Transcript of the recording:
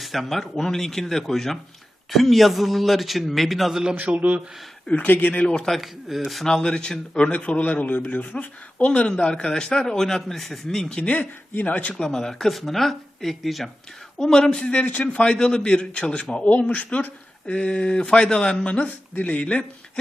Listem var. Onun linkini de koyacağım. Tüm yazılılar için MEB'in hazırlamış olduğu ülke geneli ortak sınavlar için örnek sorular oluyor biliyorsunuz. Onların da arkadaşlar oynatma listesinin linkini yine açıklamalar kısmına ekleyeceğim. Umarım sizler için faydalı bir çalışma olmuştur. Faydalanmanız dileğiyle.